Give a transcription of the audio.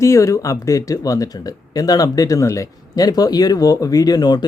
പുതിയൊരു അപ്ഡേറ്റ് വന്നിട്ടുണ്ട്. എന്താണ് അപ്ഡേറ്റ് എന്നല്ലേ, ഞാനിപ്പോൾ ഈ ഒരു വീഡിയോ not